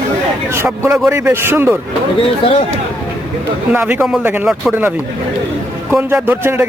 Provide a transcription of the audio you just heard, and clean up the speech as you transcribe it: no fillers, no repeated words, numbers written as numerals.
সবগুলো গরুই বেশ সুন্দর। নাভি কম্বল দেখেন, লটপটে নাভি। কোন জাত ধরছেন এটা?